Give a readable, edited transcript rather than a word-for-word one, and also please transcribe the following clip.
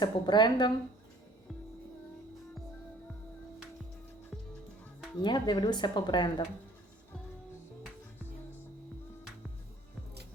По брендам. Я дивлюся по брендам.